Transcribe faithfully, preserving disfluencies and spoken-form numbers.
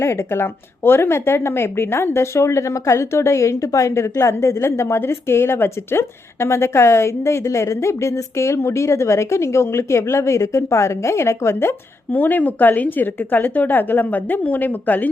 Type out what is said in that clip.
எடுக்கலாம். ஒரு மெத்தட் நம்ம எப்படின்னா, இந்த ஷோல்டர் நம்ம கழுத்தோட எண்டு பாயிண்ட் இருக்குல்ல, அந்த இதில் இந்த மாதிரி ஸ்கேலை வச்சுட்டு நம்ம அந்த க இந்த இதில் இருந்து இப்படி இந்த ஸ்கேல் முடிகிறது வரைக்கும் நீங்கள் உங்களுக்கு எவ்வளவு இருக்குன்னு பாருங்கள். எனக்கு வந்து மூணே முக்கால் இன்ச் இருக்குது. கழுத்தோட அகலம் வந்து மூணே முக்கால் இன்ச்.